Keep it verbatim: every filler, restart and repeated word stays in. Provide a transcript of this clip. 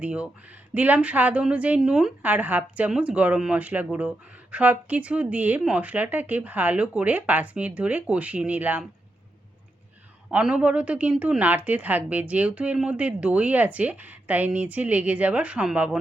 দিও। দিলাম স্বাদ অনুযায়ী নুন আর হাফ চামচ গরম মশলা গুঁড়ো। সব কিছু দিয়ে মশলাটাকে ভালো করে পাঁচ মিনিট ধরে কষিয়ে নিলাম। অনবরত কিন্তু নাড়তে থাকবে, যেহেতু এর মধ্যে দই আছে তাই নিচে লেগে যাওয়ার সম্ভাবনা।